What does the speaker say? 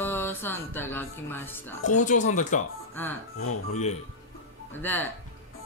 サンタが来ました。校長さんだ来た。うん。うん、ほいで。で。